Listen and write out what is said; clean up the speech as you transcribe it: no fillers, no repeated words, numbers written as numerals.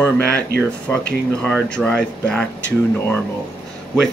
Format your fucking hard drive back to normal. With